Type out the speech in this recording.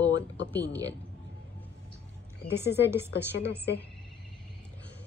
Own opinion. This is a discussion essay.